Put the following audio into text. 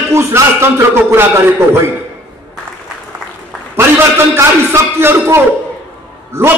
निरङ्कुश राजतन्त्रको कुरा गरेको होइन। परिवर्तनकारी शक्तिहरूको।